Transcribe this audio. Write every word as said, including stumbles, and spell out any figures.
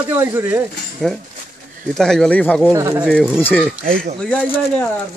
হ্যাঁ, এটা খাইবা লাগি পাগল যে হুজে।